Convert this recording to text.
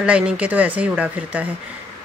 Lining के तो ऐसे ही उड़ा फिरता है।